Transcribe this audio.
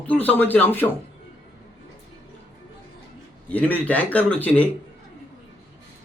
భక్తులకు సంబంధించిన అంశం. 8 ట్యాంకర్లు వచ్చినాయి.